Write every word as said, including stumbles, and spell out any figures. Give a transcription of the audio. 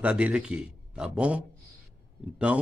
Dele aqui, tá bom? Então.